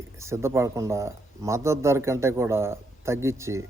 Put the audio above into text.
సిద్ధపడకుండా మద్దతు ధర కంటే కూడా తగ్గించి.